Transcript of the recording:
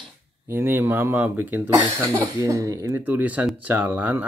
Ini mama bikin tulisan begini. Ini tulisan jalan.